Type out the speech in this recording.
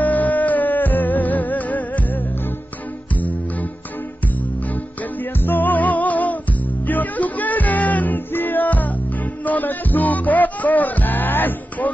Que siendo yo su querencia, no me supo corresponder.